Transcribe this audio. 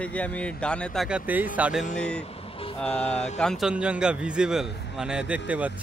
থেকে আমি ডানে তাকাতেই সাডেনলি কাঞ্চনজঙ্ঘা ভিজিবল, মানে দেখতে পাচ্ছি।